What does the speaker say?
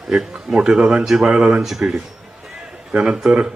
एक मोठे दादांची, बाळदादांची पिढी, त्यानंतर.